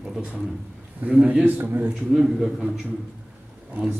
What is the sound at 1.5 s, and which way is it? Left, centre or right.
Speech, right.